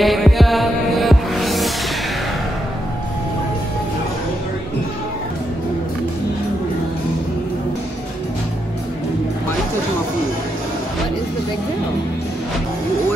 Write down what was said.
Why you touching my food? What is the big deal? You